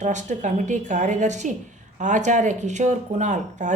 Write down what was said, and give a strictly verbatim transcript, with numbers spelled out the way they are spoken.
Trust committee కార్యదర్శి ఆచార్య కిషోర్ కునాల్.